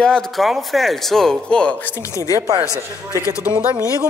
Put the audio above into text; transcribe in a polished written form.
Calma, Félix. Ô, você tem que entender, parça, que aqui é todo mundo amigo,